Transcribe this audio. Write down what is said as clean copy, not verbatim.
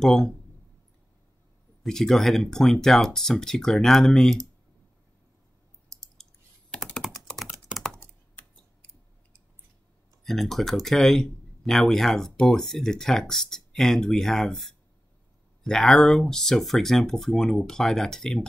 We could go ahead and point out some particular anatomy. And then click OK. Now we have both the text and we have the arrow. So for example, if we want to apply that to the